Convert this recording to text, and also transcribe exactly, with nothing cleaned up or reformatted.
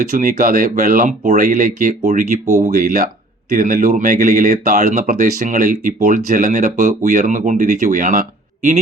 നീക്കാതെ വെള്ളം പുഴയിലേക്ക് ഒഴുകിപ്പോവുകയില്ല. തിരുനെല്ലൂർ മേഖലയിലെ താഴ്ന്ന പ്രദേശങ്ങളിൽ ഇപ്പോൾ ജലനിരപ്പ് ഉയർന്നുകൊണ്ടിരിക്കുകയാണ്. ഇനി.